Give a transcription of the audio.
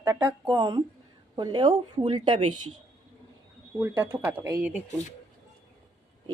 পাতাটা কম হলেও ফুলটা বেশি, ফুলটা থোকা থোকা। এই যে দেখুন।